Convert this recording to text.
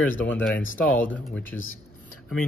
Here's the one that I installed, which is, I mean,